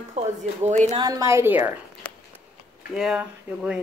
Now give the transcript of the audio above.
'Cause you're going on, my dear. Yeah, you're going.